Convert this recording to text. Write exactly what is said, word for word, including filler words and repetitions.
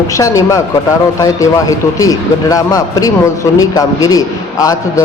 નુકસાનીમાં ઘટાડો થાય તેવા હેતુથી ગઢડામાં પ્રી મોન્સૂનની કામગીરી હાથ.